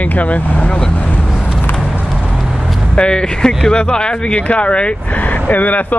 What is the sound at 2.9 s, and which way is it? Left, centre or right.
Speech, centre.